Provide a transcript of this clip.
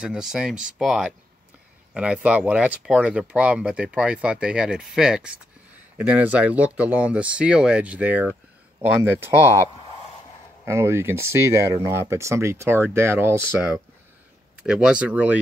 In the same spot. And I thought, well, that's part of the problem, but they probably thought they had it fixed. And then as I looked along the seal edge there on the top, I don't know if you can see that or not, but somebody tarred that also. It wasn't really